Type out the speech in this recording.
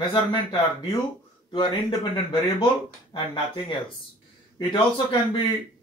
Measurement are due to an independent variable and nothing else. It also can be